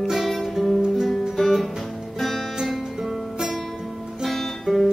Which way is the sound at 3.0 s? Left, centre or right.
Centre.